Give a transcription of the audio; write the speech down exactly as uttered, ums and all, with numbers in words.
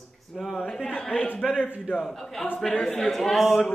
No, I think it, it's better if you don't. Okay. It's better if you all.